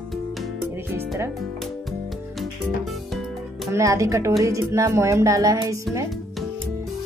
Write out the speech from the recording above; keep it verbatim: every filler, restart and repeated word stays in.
ये देखिए इस तरह हमने आधी कटोरी जितना मोयम डाला है इसमें।